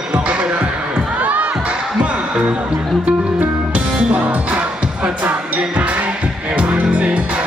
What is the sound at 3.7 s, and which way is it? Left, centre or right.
Music, right.